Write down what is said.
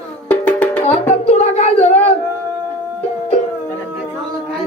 आता तुला काय झालं?